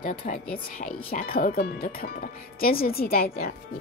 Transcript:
就突然间踩一下，可我根本就看不到监视器在这样，你。